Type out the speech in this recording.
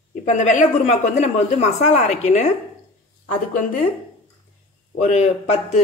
இப்போ அந்த வெள்ளை குருமாக்கு வந்து நம்ம வந்து மசாலா அரைக்கணும். அதுக்கு வந்து ஒரு 10